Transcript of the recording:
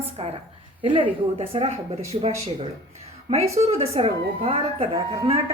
ನಮಸ್ಕಾರ ಎಲ್ಲರಿಗೂ ದಸರಾ ಹಬ್ಬದ ಶುಭಾಶಯಗಳು. ಮೈಸೂರು ದಸರಾವು ಭಾರತದ ಕರ್ನಾಟಕ.